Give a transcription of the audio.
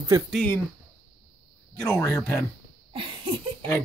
15. Get over here, Pen. And